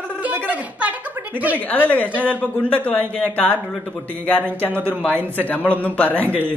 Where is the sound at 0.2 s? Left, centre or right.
Right.